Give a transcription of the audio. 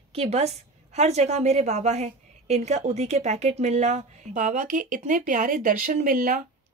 कि बस हर जगह मेरे बाबा हैं। इनका उदी के पैकेट मिलना, बाबा के इतने प्यारे दर्शन मिलना।